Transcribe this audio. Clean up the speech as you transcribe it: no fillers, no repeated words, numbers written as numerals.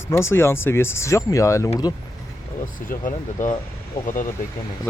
Nasıl yağın seviyesi? Sıcak mı ya? Elini vurdun. Valla sıcak halen de daha o kadar da beklemeyiz.